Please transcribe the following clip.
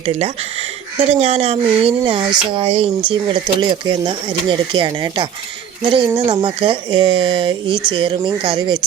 എന്നിട്ട് ഞാൻ ആ മീനിനാവശ്യമായ ഇഞ്ചിയും വെളുത്തുള്ളിയൊക്കെ ഒന്ന് അരിഞ്ഞെടുക്കുകയാണ് കേട്ടോ. എന്നിട്ട് ഇന്ന് നമുക്ക് ഈ ചേറുമീൻ കറി വെച്ച്.